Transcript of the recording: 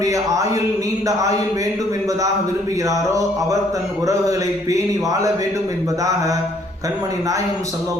ஆயுள் நீண்ட ஆயுள் வேண்டும் என்பதாக விரும்புகிறாரோ அவர் தன் உறவுகளை பேணி வாழ வேண்டும் என்பதாக கண்மணி நாயகம்.